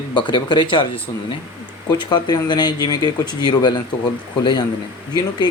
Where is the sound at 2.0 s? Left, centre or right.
Centre.